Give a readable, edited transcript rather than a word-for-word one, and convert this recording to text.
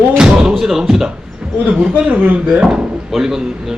오, 너무 세다, 너무 세다. 근데 무릎까지는 그러는데? 멀리건은.